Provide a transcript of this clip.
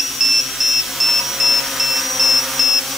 (no speech)